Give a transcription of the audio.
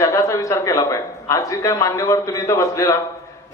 जगाचा विचार केला पाहिजे. आज जे काय मान्यवर तुम्ही इथं बसलेला.